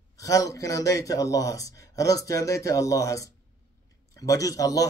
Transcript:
خلق کننده ت الله است، رزق دهنده ت الله است. بجز الله.